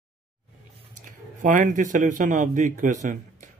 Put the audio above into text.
Find the solution of the equation.